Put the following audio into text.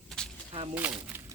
ท่าม่วง